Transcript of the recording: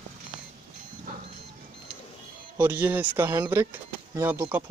और ये है इसका हैंड ब्रेक, यहाँ दो कप।